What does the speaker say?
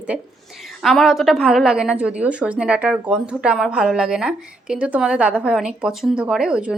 আমার অতটা ভালো লাগে না, যদিও সজনে ডাঁটার গন্ধটা আমার ভালো লাগে না, কিন্তু তোমাদের দাদাভাই অনেক পছন্দ করে, ওই জন্য।